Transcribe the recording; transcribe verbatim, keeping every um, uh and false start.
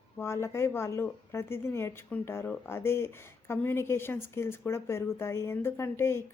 వాళ్ళకై వాళ్ళు ప్రతిదీ నేర్చుకుంటారు. అదే కమ్యూనికేషన్ స్కిల్స్ కూడా పెరుగుతాయి. ఎందుకంటే.